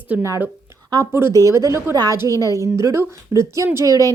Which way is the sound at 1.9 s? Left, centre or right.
Right.